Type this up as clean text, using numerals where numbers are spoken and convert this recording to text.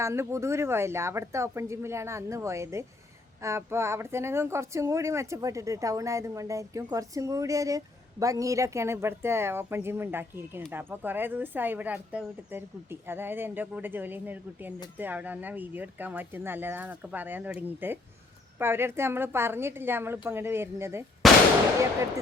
അന്ന് പുതൂര് പോയല്ലോ, അവിടുത്തെ ഓപ്പൺ ജിമ്മിലാണ് അന്ന് പോയത്. അപ്പോൾ അവിടെ തന്നെ കുറച്ചും കൂടി മെച്ചപ്പെട്ടിട്ട്, ടൗൺ ആയതും കൊണ്ടായിരിക്കും കുറച്ചും കൂടി ഒരു ഭംഗിയിലൊക്കെയാണ് ഇവിടുത്തെ ഓപ്പൺ ജിം ഉണ്ടാക്കിയിരിക്കുന്നത്. അപ്പോൾ കുറേ ദിവസമായി ഇവിടെ അടുത്ത വീട്ടിലത്തെ ഒരു കുട്ടി, അതായത് എന്റെ കൂടെ ജോലി ചെയ്യുന്ന ഒരു കുട്ടി എന്റെ അടുത്ത് അവിടെ വന്നാൽ വീഡിയോ എടുക്കാൻ പറ്റും നല്ലതാന്നൊക്കെ പറയാൻ തുടങ്ങിയിട്ട്. അപ്പോൾ അവരുടെ അടുത്ത് നമ്മൾ പറഞ്ഞിട്ടില്ല നമ്മളിപ്പോൾ അങ്ങോട്ട് വരുന്നത്. വീഡിയോ ഒക്കെ എടുത്ത്.